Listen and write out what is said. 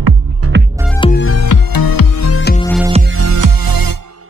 (no speech)